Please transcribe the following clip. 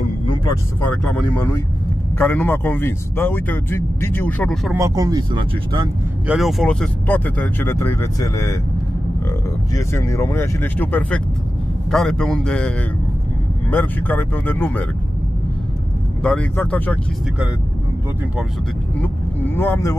Nu-mi place să fac reclamă nimănui care nu m-a convins. Dar uite, Digi ușor, ușor m-a convins în acești ani, iar eu folosesc toate cele trei rețele GSM din România și le știu perfect care pe unde merg și care pe unde nu merg. Dar e exact acea chestie care tot timpul am zis-o. Deci nu am nevoie.